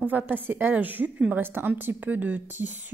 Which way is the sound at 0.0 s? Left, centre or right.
Right.